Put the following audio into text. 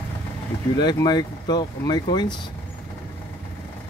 If you like my talk, my coins,